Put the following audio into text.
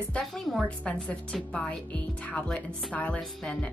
It's definitely more expensive to buy a tablet and stylus than